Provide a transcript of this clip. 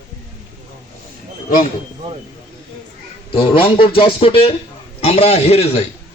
রংপুর। তো রংপুর জজ কোর্টে আমরা হেরে যাই।